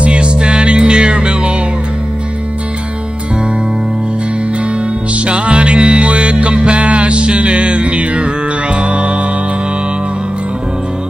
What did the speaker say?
See you standing near me, Lord, shining with compassion in your eyes.